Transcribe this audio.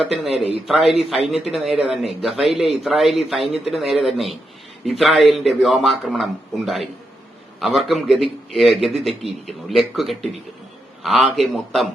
നേരെ, ഇസ്രായേലി സൈന്യത്തിന് നേരെ തന്നെ, ഗസയിലെ ഇസ്രായേലി സൈന്യത്തിന് നേരെ തന്നെ ഇസ്രായേലിന്റെ വ്യോമാക്രമണം ഉണ്ടായി. അവർക്കും ഗതി തെറ്റിയിരിക്കുന്നു, ലക്ക് കെട്ടിരിക്കുന്നു. ആകെ മൊത്തം.